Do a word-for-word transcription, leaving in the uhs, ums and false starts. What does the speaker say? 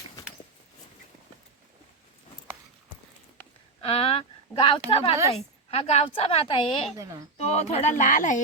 आ, गावचा भात आहे हा, गावचा भात आहे तो थोडा लाल आहे.